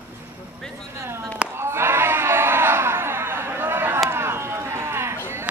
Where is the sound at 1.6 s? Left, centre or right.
Right.